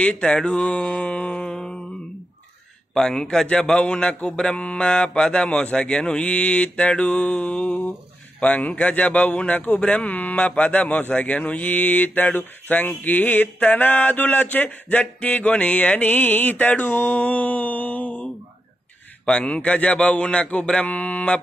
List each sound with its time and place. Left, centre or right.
0.0 s mantra: left
2.9 s a man's voice: centre; by 18.2 s left
19.2 s speech: centre